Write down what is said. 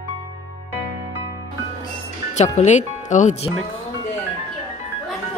Chocolate? Oh,